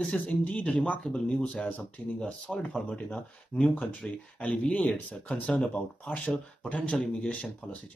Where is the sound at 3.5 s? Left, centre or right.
Left.